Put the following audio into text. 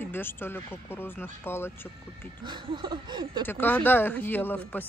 Тебе, что ли, кукурузных палочек купить? Ты когда их ела в последний?